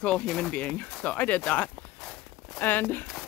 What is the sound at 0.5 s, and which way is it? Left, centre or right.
Speech, left.